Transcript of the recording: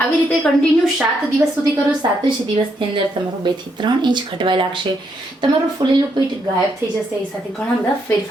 આવી રીતે કન્ટિન્યુ 7 દિવસ સુધી કરો. 7 જ દિવસની અંદર તમારું 2થી 3 ઇંચ ઘટવા લાગશે, તમારું ફૂલેલું પેટ ગાયબ થઈ જશે. એ સાથે ઘણા બધા ફેરફાર.